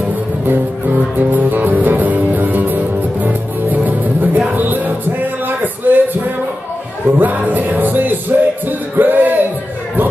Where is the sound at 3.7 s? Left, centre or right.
Right.